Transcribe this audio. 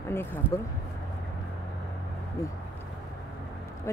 อันนี้ค่ะ เบิ่ง นี่